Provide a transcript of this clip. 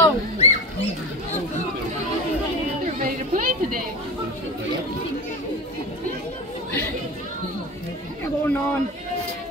They're ready to play today. What's going on?